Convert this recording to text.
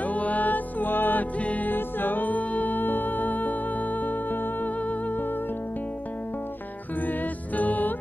Show us what is owed. Crystal.